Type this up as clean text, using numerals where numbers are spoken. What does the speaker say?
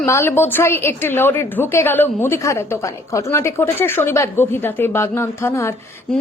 মাল বোঝাই একটি লরি ঢুকে গেল মুদিখানার দোকানে। ঘটনাটি ঘটেছে শনিবার গভীর রাতে বাগনান থানার।